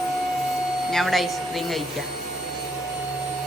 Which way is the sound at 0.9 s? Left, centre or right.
Centre.